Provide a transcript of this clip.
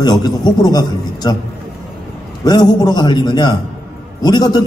여기서 호불호가 갈리죠. 왜 호불호가 갈리느냐? 우리 같은